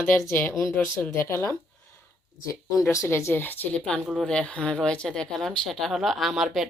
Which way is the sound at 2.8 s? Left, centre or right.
Left.